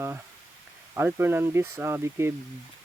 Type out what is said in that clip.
Alit Fernandez, Vicky.